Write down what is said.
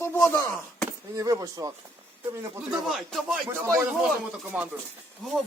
Свобода! Ні, вибач, чувак. Ти мені не потрібен. Ну давай, давай, давай, Ми з тобою не го! зможемо бути командою. Го,